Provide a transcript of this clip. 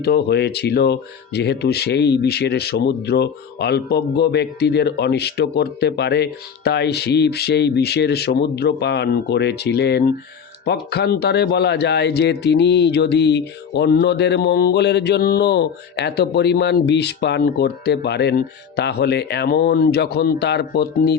হয়েছিল। যেহেতু সেই বিষের সমুদ্র অল্পজ্ঞ ব্যক্তিদের অনিষ্ট করতে পারে, তাই শিব সেই বিষের সমুদ্র পান করেছিলেন। পক্ষান্তরে বলা যায় যে তিনি যদি অন্যদের মঙ্গলের জন্য এত পরিমাণ বিষ পান করতে পারেন, তাহলে এমন যখন তার পত্নী।